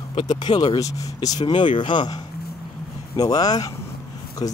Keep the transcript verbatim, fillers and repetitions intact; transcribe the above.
But the pillars is familiar, huh? You know why? Because